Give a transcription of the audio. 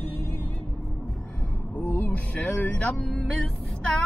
Oh, seldom is